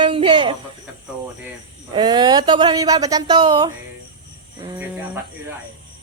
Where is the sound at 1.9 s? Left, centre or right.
Centre.